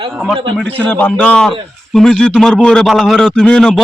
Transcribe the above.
আমার তো মেডিসিনের বান্দার। তুমি যদি তোমার বউরে বালা হয়ে তুমি না।